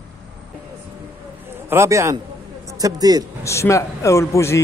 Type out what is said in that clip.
رابعا تبديل الشمع أو البوجي.